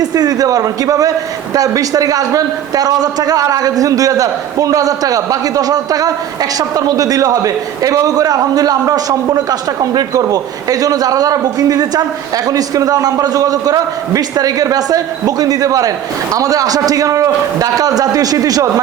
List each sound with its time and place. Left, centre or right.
0.0 s a man's voice: right